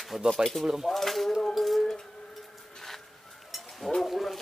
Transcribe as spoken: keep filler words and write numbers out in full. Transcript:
Buat bapak itu belum.